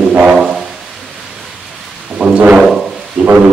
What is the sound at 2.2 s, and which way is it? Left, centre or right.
Music, right.